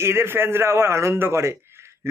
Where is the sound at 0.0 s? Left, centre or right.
Right.